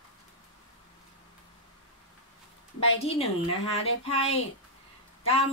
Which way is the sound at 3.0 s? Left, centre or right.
Centre.